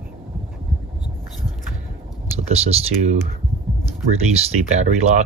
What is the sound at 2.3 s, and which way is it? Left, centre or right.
Speech, right.